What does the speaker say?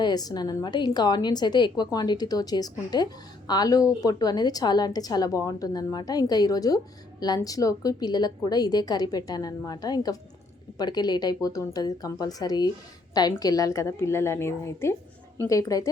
వేస్తున్నాను అనమాట. ఇంకా ఆనియన్స్ అయితే ఎక్కువ క్వాంటిటీతో చేసుకుంటే ఆలు పొట్టు అనేది చాలా అంటే చాలా బాగుంటుంది అనమాట. ఇంకా ఈరోజు లంచ్లోకి పిల్లలకు కూడా ఇదే కర్రీ పెట్టాను అనమాట. ఇంకా ఇప్పటికే లేట్ అయిపోతూ ఉంటుంది, కంపల్సరీ టైంకి వెళ్ళాలి కదా పిల్లలు అనేది అయితే. ఇంకా ఇప్పుడైతే.